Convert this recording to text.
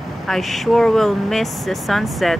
I sure will miss the sunset.